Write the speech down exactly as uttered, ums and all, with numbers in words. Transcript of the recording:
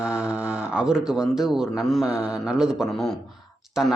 அவருக்கு வந்து ஒரு நன்மை நல்லது பண்ணணும். தன்.